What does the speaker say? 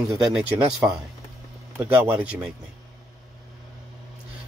Of that nature, and that's fine. But God, why did you make me?